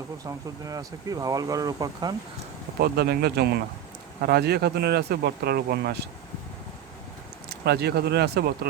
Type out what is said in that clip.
শামসুদ্দিনের আছে কি ভাওয়ালগড়ের উপাখ্যান, পদ্মা মেঘনা যমুনা। আর রাজিয়া খাতুনের আছে বটতলার উপন্যাস। রাজিয়া খাতুনের আছে বটতলার।